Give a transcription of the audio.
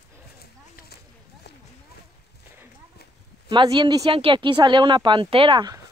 Más bien decían que aquí salía una pantera.